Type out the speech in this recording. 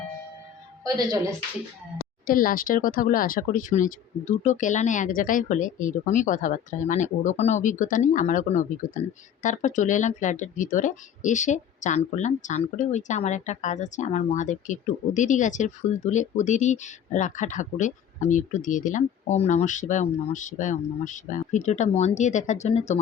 ওই তো চলে এসছি। লাস্টের কথাগুলো আশা করি শুনেছ। দুটো কেলানে এক জায়গায় হলে এইরকমই কথাবার্তা হয়, মানে ওরও কোনো অভিজ্ঞতা নেই, আমারও কোনো অভিজ্ঞতা নেই। তারপর চলে এলাম ফ্ল্যাটের ভিতরে, এসে চান করলাম। চান করে ওই যে আমার একটা কাজ আছে, আমার মহাদেবকে একটু ওদেরই গাছের ফুল তুলে ওদেরই রাখা ঠাকুরে আমি একটু দিয়ে দিলাম। ওম নমঃ শিবায়, ওম নমঃ শিবায়, ওম নমঃ শিবায়। ভিডিওটা মন দিয়ে দেখার জন্য তোমার।